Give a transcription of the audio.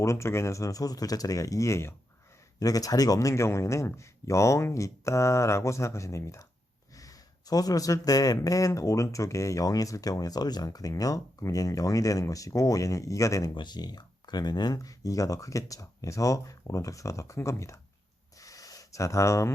오른쪽에 있는 수는 소수 둘째 자리가 2예요. 이렇게 자리가 없는 경우에는 0 있다라고 생각하시면 됩니다. 소수를 쓸 때 맨 오른쪽에 0이 있을 경우에 써주지 않거든요. 그러면 얘는 0이 되는 것이고 얘는 2가 되는 것이에요. 그러면은 2가 더 크겠죠. 그래서 오른쪽 수가 더 큰 겁니다. 자, 다음.